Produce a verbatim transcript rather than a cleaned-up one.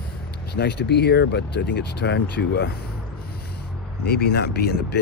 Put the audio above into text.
It's nice to be here, but I think it's time to uh, maybe not be in the big.